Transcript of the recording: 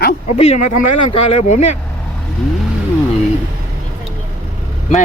เอาพี่มาทำร้ายร่างกายอะไรผมเนี่ย อืม